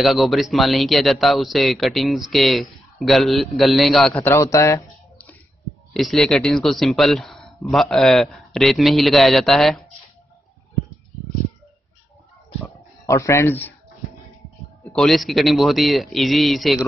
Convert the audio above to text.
का गोबर इस्तेमाल नहीं किया जाता, उससे कटिंग्स के गलने का ख़तरा होता है, इसलिए कटिंग्स को सिंपल रेत में ही लगाया जाता है। और फ्रेंड्स, कोलियस की कटिंग बहुत ही इजी से।